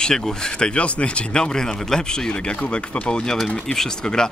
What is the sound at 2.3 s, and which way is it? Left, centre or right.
Speech, left.